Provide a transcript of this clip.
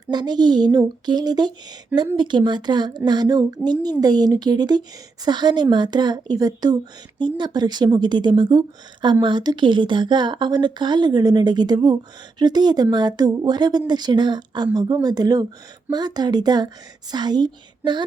ನನಗೆ ಏನು ಕೇಳಿದೆ? ನಂಬಿಕೆ ಮಾತ್ರ. ನಾನು ನಿನ್ನಿಂದ ಏನು ಕೇಳಿದೆ? ಸಹನೆ ಮಾತ್ರ. ಇವತ್ತು ನಿನ್ನ ಪರೀಕ್ಷೆ ಮುಗಿದಿದೆ ಮಗು. ಆ ಮಾತು ಕೇಳಿದಾಗ ಅವನ ಕಾಲುಗಳು ನಡುಗಿದವು. ಹೃದಯದ ಮಾತು ಹೊರಬಂದ ಕ್ಷಣ ಆ ಮಗು ಮೊದಲು ಮಾತಾಡಿದ, ಸಾಯಿ, ನಾನು.